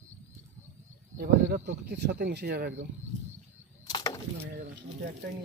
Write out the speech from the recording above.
এবার এরা প্রকৃতির সাথে মিশে যাবে একদম। এগুলো হয়ে যাবে। একটাই নিয়ে।